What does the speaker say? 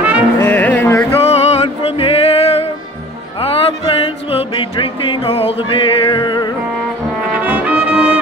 And we're gone from here. Our friends will be drinking all the beer.